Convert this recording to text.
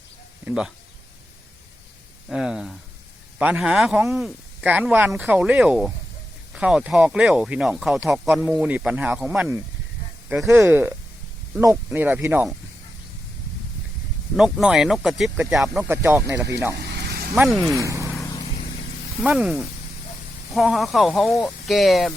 เห็นบ่ ปัญหาของการหว่านข้าวเร็ว ข้าวถอกเร็วพี่น้อง ข้าวถอกก่อนหมู่นี่ปัญหาของมันก็คือนกนี่แหละพี่น้อง นกน้อย นกกระจิบกระจาบ นกกระจอกนี่แหละพี่น้อง มันพอข้าวเฮาแก่